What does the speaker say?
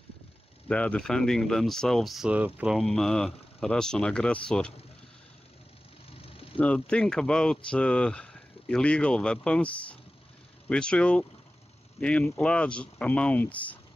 They are defending themselves from Russian aggressor. Think about illegal weapons, which will in large amounts.